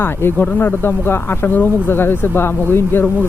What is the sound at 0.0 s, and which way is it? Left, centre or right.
Speech, left.